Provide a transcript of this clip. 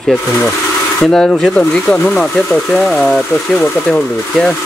Xe cường rồi. Hiện nay trong xe tuần chỉ còn lúc nào thế tôi sẽ có thể hậu lửa thế.